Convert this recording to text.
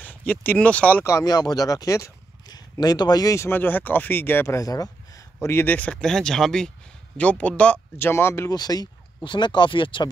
ये तीनों साल कामयाब हो जाएगा खेत, नहीं तो भाइयों इसमें जो है काफ़ी गैप रह जाएगा। और ये देख सकते हैं जहाँ भी जो पौधा जमा बिल्कुल सही उसने काफ़ी अच्छा।